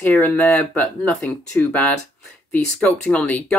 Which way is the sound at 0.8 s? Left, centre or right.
Left.